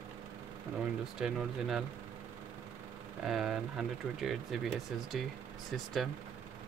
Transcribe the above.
and Windows 10 original and 128 GB SSD system.